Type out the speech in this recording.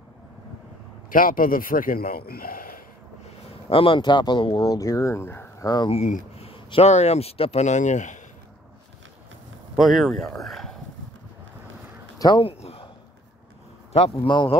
Top of the frickin' mountain. I'm on top of the world here, and I'm sorry I'm stepping on you. But here we are. Top of Mount.